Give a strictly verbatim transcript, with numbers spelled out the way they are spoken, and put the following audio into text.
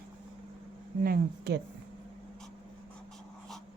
หนึ่งเจ็ด